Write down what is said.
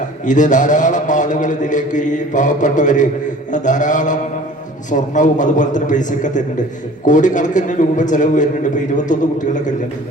ഇത് ധാരാളം ആളുകൾ ഇതിലേക്ക് ഈ പാവപ്പെട്ടവര് ധാരാളം സ്വർണവും അതുപോലെ തന്നെ പൈസയൊക്കെ തരുന്നുണ്ട്. കോടിക്കണക്കിന് രൂപ ചെലവ് വരുന്നുണ്ട്. ഇപ്പൊ 21 കുട്ടികളുടെ കല്യാണം.